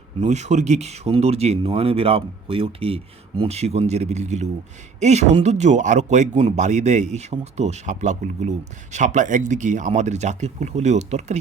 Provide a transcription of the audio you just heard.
নৈসর্গিক সৌন্দর্যে নয়নবিরাম হয়ে ওঠে মুন্সিগঞ্জের বিলগুলো। এই সৌন্দর্য আরও কয়েক গুণ বাড়িয়ে দেয় এই সমস্ত শাপলা ফুলগুলো। শাপলা একদিকে আমাদের জাতীয় ফুল হলেও তরকারি।